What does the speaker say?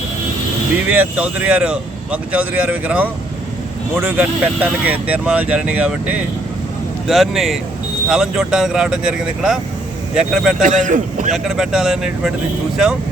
BVS Chowdary గారు, మొగ్గ చౌదరి గారి విగ్రహం 3 గంట పెట్టడానికి తీర్మానాలు జరిగినాయి కాబట్టి దాన్ని స్థలం చూడటానికి రావడం జరిగింది. ఇక్కడ ఎక్కడ పెట్టాలనేటువంటిది చూసాం.